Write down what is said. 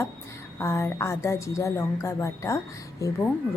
আর আদা, জিরা, লঙ্কা বাটা এবং।